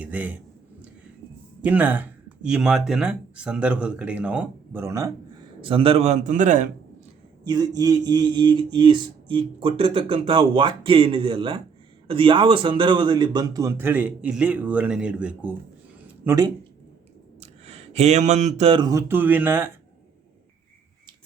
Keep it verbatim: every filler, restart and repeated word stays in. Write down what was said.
ಇದೆ. ಇನ್ನು ಈ ಮಾತಿನ ಸಂದರ್ಭದ ಕಡೆಗೆ ನಾವು ಬರೋಣ. ಸಂದರ್ಭ ಅಂತಂದರೆ ಇದು ಈ ಈ ಈ ಈ ಈ ಕೊಟ್ಟಿರ್ತಕ್ಕಂತಹ ವಾಕ್ಯ ಏನಿದೆಯಲ್ಲ, ಅದು ಯಾವ ಸಂದರ್ಭದಲ್ಲಿ ಬಂತು ಅಂಥೇಳಿ ಇಲ್ಲಿ ವಿವರಣೆ ನೀಡಬೇಕು. ನೋಡಿ, ಹೇಮಂತ ಋತುವಿನ.